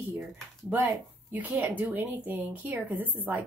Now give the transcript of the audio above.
here, but you can't do anything here because this is like